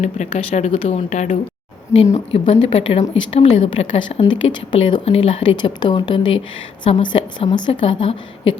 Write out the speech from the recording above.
అని ప్రకాష్ అడుగుతూ ఉంటాడు. నిన్ను ఇబ్బంది పెట్టడం ఇష్టం లేదు ప్రకాష్, అందుకే చెప్పలేదు అని లహరి చెప్తూ ఉంటుంది. సమస్య సమస్య కాదా?